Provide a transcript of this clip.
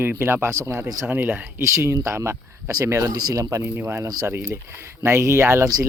Yung pinapasok natin sa kanila is yun yung tama. Kasi meron din silang paniniwalang sarili. Nahihiya lang sila.